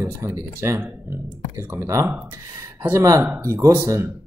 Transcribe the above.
사용되겠지. 계속 갑니다. 하지만 이것은